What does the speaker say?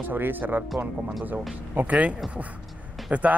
Abrir y cerrar con comandos de voz. Ok, uf. Está.